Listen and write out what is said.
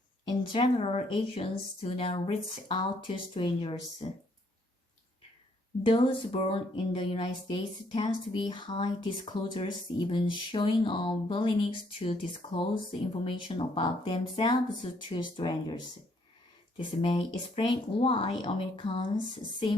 In general, Asians do not reach out to strangers. Those born in the United States tend to be high disclosers, even showing a willingness to disclose information about themselves to strangers. This may explain why Americans seem